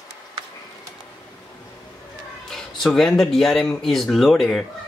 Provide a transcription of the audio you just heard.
So when the DRM is loaded,